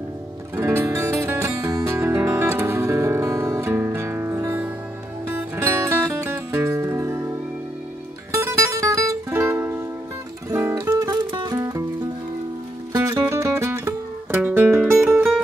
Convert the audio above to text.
(no speech)